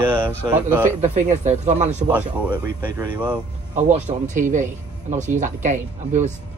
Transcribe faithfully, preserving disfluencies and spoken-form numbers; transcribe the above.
Yeah, so but But the, thi- the thing is though, because I managed to watch it. I thought it, we played really well. I watched it on T V, and obviously he was at the game, and we was.